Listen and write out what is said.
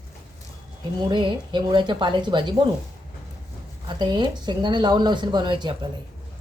हे मुळे, हे मुळ्याच्या पाल्याची भाजी बनवू. आता हे शेंगदाणे लावून लावून बनवायची आपल्याला.